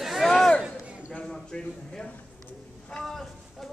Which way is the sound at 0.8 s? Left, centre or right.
Right.